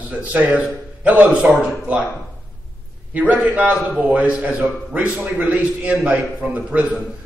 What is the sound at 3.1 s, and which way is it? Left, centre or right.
A man's voice, centre.